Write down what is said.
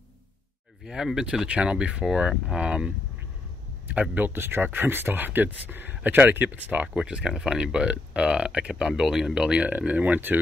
If you haven't been to the channel before, I've built this truck from stock. I try to keep it stock, which is kind of funny, but I kept on building and building it, and it went to